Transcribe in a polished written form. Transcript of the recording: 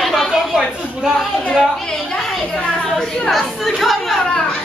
把他抓过来制服他，制服他。给人家还有一个大寿星，4颗了啦。